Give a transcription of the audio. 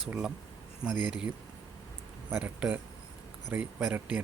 വെള്ളം മതിയായിരിക്കും. വരട്ട് കറി വരട്ടി.